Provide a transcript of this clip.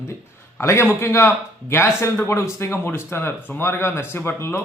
అలాగే ముఖ్యంగా gas cylinder కూడా ఉచితంగా 3 ఇస్తున్నారు. సుమారుగా నర్సీపట్నంలో.